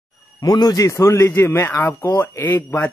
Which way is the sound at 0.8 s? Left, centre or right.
Left.